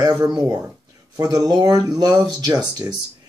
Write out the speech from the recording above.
Forevermore. For the Lord loves justice.